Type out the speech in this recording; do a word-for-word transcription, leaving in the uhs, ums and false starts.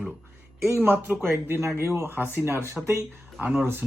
এই মাত্র কয়েকদিন আগেও হাসিনার সাথেই আনোয়ার হোসেন।